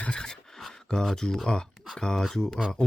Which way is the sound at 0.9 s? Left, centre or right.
Centre.